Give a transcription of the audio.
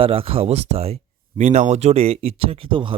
রাখা অবস্থায় বিনা ওজরে ইচ্ছাকৃতভাবে।